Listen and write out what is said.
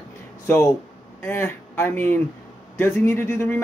So, I mean, does he need to do the rematch?